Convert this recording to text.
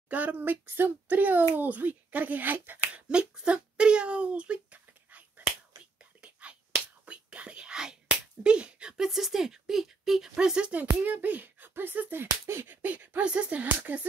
Gotta make some videos. We gotta get hype. Make some videos. We gotta get hype. We gotta get hype. We gotta get hype. Be persistent. Be persistent. Can you be persistent? Be persistent. How consistent?